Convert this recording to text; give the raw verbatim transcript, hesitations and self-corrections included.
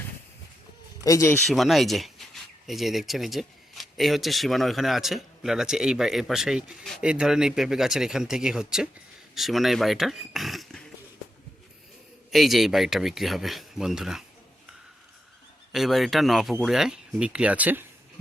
এই যে এই সীমানা, এই যে এই যে দেখছেন, এই যে এই হচ্ছে সীমানা, ওইখানে আছে পিলার আছে। এই এই পাশেই এই ধরেন এই পেঁপে গাছের এখান থেকেই হচ্ছে সীমানা এই বাড়িটার। এই যে এই বাড়িটা বিক্রি হবে বন্ধুরা, এই বাড়িটা নয়াপুকুরিয়ায় বিক্রি আছে।